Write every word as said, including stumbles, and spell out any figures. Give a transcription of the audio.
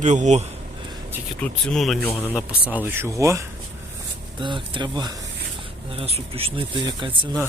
Пробігу. Тільки тут ціну на нього не написали чого. Так, треба зараз уточнити, яка ціна.